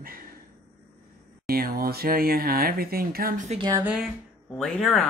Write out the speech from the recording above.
And we'll show you how everything comes together later on.